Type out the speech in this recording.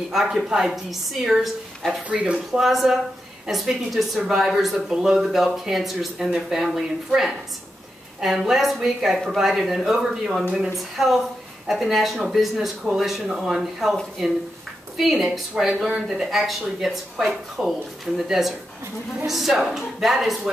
Occupy DCers at Freedom Plaza and speaking to survivors of below-the-belt cancers and their family and friends. And last week I provided an overview on women's health at the National Business Coalition on Health in Phoenix, where I learned that it actually gets quite cold in the desert. So that is what